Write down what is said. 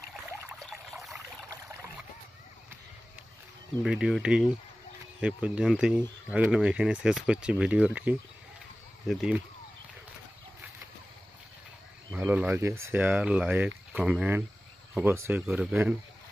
ভিডিওটি এই পর্যন্তই রাখলাম, এখানে শেষ করছি ভিডিওটি। যদি ভালো লাগে share, like, comment অবশ্যই করবেন।